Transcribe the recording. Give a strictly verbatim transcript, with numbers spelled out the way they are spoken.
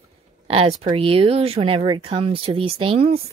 As per usual, whenever it comes to these things,